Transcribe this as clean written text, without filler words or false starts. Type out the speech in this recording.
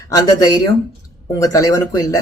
அந்த தைரியம் உங்க தலைவனுக்கும் இல்லை.